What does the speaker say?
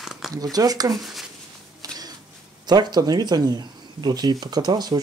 Затяжка. Так-то на вид они. Тут и покатался.